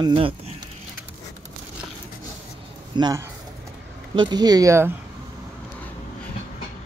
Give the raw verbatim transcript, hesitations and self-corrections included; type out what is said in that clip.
Nothing. Nah. Look at here, y'all.